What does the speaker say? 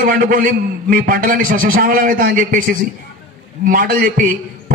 వండుకొని మీ పంటలన్నీ సస్యశ్యామలం అవుతాయని చెప్పేసి మాటలు చెప్పి.